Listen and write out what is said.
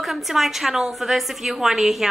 Welcome to my channel. For those of you who are new here,